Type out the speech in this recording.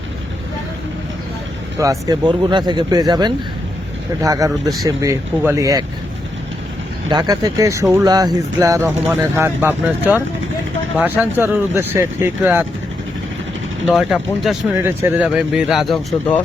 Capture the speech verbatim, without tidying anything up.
তো আজকে বরগুনা থেকে পেয়ে যাবেন ঢাকার উদ্দেশ্যে এমবি পূবালী এক। ঢাকা থেকে শৌলা, হিজলা, রহমানের হাট, বাবনের চর, ভাসানচরের উদ্দেশ্যে ঠিক রাত নয়টা পঞ্চাশ মিনিটে ছেড়ে যাবে এমবি রাজহংস দশ।